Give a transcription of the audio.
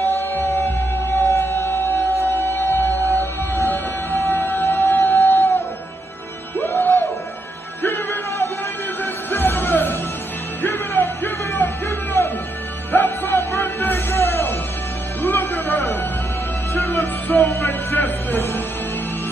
Woo! Give it up, ladies and gentlemen. Give it up, give it up, give it up. That's our birthday girl. Look at her. She looks so majestic.